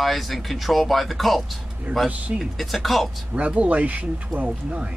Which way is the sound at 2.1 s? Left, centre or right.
Right.